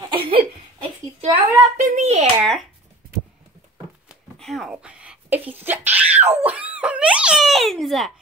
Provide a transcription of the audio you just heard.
If you throw it up in the air, ow. If you throw, ow! Mittens!